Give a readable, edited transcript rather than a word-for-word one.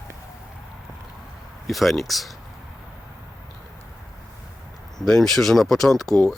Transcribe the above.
I Feniks. Wydaje mi się, że na początku